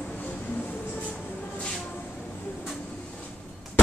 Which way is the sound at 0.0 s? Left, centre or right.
Left.